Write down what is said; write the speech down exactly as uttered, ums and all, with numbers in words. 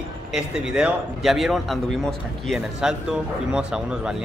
Este video. Ya vieron, anduvimos aquí en el Salto, fuimos a unos balnearios.